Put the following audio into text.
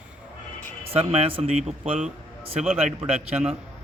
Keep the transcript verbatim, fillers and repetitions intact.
سر، میں سندیپ اپل، civil right protection.